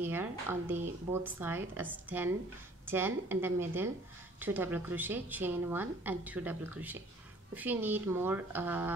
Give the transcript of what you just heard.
Here on the both side as 10, 10 in the middle, 2 double crochet, chain 1 and 2 double crochet. If you need more